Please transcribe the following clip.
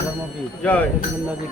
জয়।